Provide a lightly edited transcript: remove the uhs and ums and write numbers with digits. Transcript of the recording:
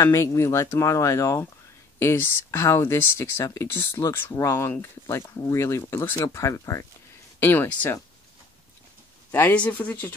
Make me like the model at all is how this sticks up. It just looks wrong, like really, it looks like a private part. Anyway, so that is it for the tutorial.